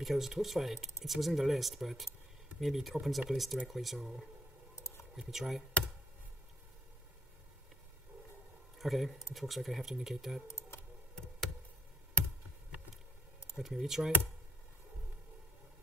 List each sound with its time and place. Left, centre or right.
0.0 s speech: centre
4.7 s a sound: left
5.3 s speech: centre
8.7 s speech: centre
10.5 s computer keyboard: left
13.7 s speech: centre